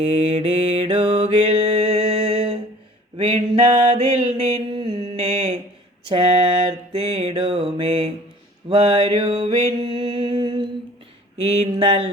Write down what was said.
തേടിടുകിൽ വിണ്ണതിൽ നിന്നെ ചേർത്തിടുമേ. വരുവിൻ ഈ.